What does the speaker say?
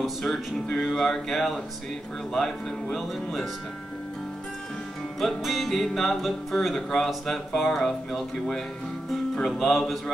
Searching through our galaxy for life and we'll enlist 'em. But we need not look further across that far-off Milky Way, for love is